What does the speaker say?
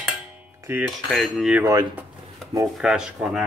késhegynyi vagy mókáskanál.